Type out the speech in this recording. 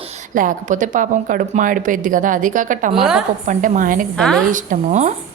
లేకపోతే పాపం కడుపు మాడిపోద్ది కదా. అది కాక టమాటా పప్పు అంటే మా ఆయనకి భలే ఇష్టము.